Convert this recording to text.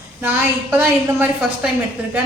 நான் இப்போ தான் இந்த மாதிரி ஃபஸ்ட் டைம் எடுத்திருக்கேன்.